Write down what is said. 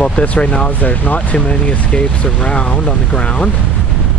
About this right now is there's not too many escapes around on the ground.